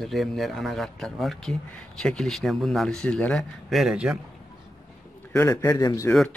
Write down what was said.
RAM'ler, anakartlar var ki çekilişle bunları sizlere vereceğim. Şöyle perdemizi.